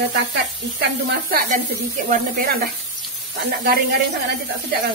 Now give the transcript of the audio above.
Takat ikan tu masak dan sedikit warna perang dah. Tak nak garing-garing sangat, nanti tak sedap kan.